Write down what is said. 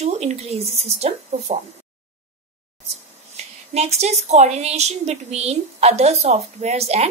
To increase the system performance. Next is coordination between other softwares and